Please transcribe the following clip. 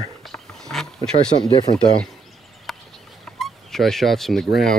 I'll try something different though. Try shots from the ground.